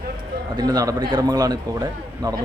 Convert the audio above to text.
അതിന്റെ നടപടിക്രമങ്ങളാണ് ഇപ്പോൾ ഇവിടെ നടന്നു.